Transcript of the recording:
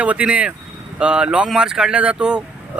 वतीने long march काढला जातो.